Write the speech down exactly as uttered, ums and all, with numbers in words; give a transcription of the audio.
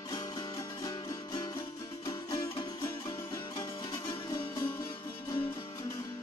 (no speech)